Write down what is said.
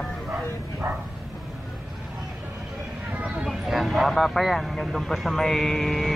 Yan, mahaba pa yan. Hanggang doon pa sa may